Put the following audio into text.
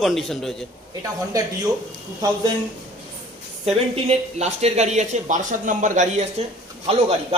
Condition রয়েছে। এটা Honda deo 2017-এর লাস্টের গাড়ি আছে, বারাসাত নাম্বার গাড়ি আছে, ভালো গাড়ি।